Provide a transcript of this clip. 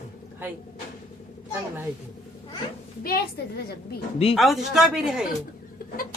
हाय, चांगलं आहे ते. बी असते त्याच्यात बी. बी. अहो, ती स्ट्रॉबेरी आहे.